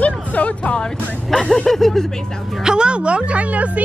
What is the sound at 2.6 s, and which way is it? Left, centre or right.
A woman's voice, right.